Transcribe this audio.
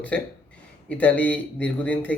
হচ্ছে। ইতালি দীর্ঘদিন থেকে।